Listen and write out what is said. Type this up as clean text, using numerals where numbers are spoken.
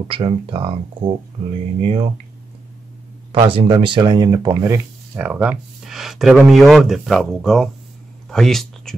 Vučem tanku liniju. Pazim da mi se lenjir ne pomeri. Evo ga. Treba mi i ovde prav ugao, pa isto ću.